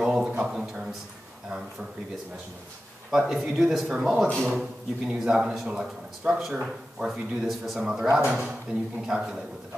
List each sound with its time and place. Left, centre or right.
0.0 s a sound: centre
0.5 s a man's voice: centre
3.1 s a man's voice: centre